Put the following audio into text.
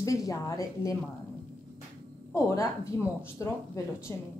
Svegliare le mani. Ora vi mostro velocemente.